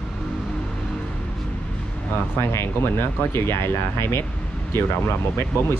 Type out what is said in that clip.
Khoang hàng của mình có chiều dài là 2 m, chiều rộng là 1m46.